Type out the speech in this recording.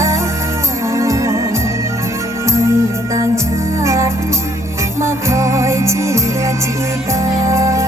ให้ต่างชาติ มาคอยเชียร์ชีตา